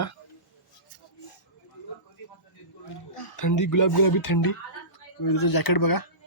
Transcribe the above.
थंडी, गुलाब गुलाबी थंडी. जॅकेट बघा.